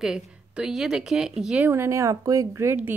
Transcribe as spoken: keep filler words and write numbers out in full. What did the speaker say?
Okay, तो ये देखें, ये उन्होंने आपको एक ग्रिड दी।